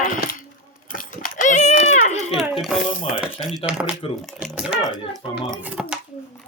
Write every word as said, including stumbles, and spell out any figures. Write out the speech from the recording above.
Ты, ты поломаешь, они там прикручены. Давай, я помогу.